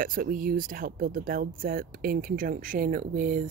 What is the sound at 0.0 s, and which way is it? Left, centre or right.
Speech, right.